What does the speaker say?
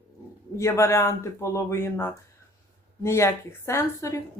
Є варіанти половина. Ніяких сенсорів.